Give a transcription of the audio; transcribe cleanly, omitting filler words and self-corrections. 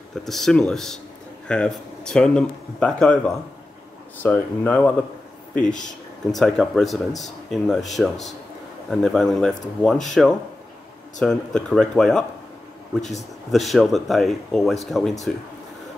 That the similis have turned them back over so no other fish can take up residence in those shells. And they've only left one shell turned the correct way up, which is the shell that they always go into.